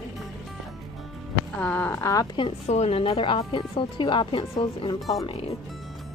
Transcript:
Eye pencil and another eye pencil, two eye pencils, and a pomade.